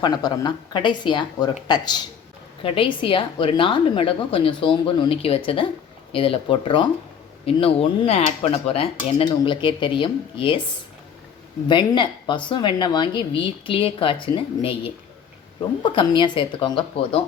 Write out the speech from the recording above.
பண்ண போகிறோம்னா கடைசியாக ஒரு டச், கடைசியாக ஒரு 4 மிளகும் கொஞ்சம் சோம்பும் நுணுக்கி வச்சதை இதில் போட்டுறோம். இன்னும் ஒன்று ஆட் பண்ண போகிறேன், என்னென்னு உங்களுக்கே தெரியும். எஸ், வெண்ணெய், பசும் வெண்ணெய் வாங்கி வீட்லேயே காய்ச்சின்னு நெய் ரொம்ப கம்மியாக சேர்த்துக்கோங்க, போதும்.